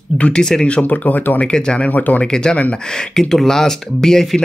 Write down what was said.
দুটি সেটিং সম্পর্কে হয়তো অনেকে জানেন, হয়তো অনেকে জানেন না, কিন্তু লাস্ট ভিআইপি।